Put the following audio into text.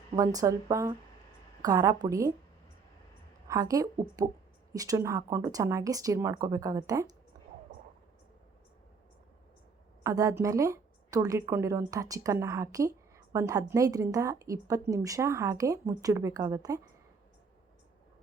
ಒಂದು ಸ್ವಲ್ಪ ಖಾರ ಪುಡಿ, ಹಾಗೆ ಉಪ್ಪು, ಇಷ್ಟನ್ನು ಹಾಕ್ಕೊಂಡು ಚೆನ್ನಾಗಿ ಸ್ಟಿರ್ ಮಾಡ್ಕೋಬೇಕಾಗತ್ತೆ. ಅದಾದಮೇಲೆ ತೊಳೆದಿಟ್ಕೊಂಡಿರುವಂಥ ಚಿಕನ್ನ ಹಾಕಿ ಒಂದು 15ರಿಂದ 20 ನಿಮಿಷ ಹಾಗೆ ಮುಚ್ಚಿಡಬೇಕಾಗತ್ತೆ.